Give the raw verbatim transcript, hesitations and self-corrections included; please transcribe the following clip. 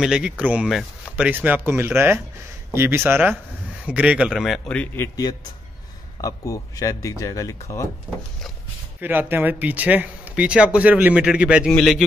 मिलेगी क्रोम में, पर इसमें आपको मिल रहा है ये भी सारा ग्रे कलर में, और ये एटीएथ आपको शायद दिख जाएगा लिखा हुआ। फिर आते हैं भाई पीछे। पीछे आपको सिर्फ लिमिटेड की बैजिंग मिलेगी।